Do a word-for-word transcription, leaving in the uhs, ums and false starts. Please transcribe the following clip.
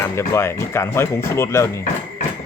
น้ำเรียบร้อย มีการห้อยผงชูรสแล้วนี่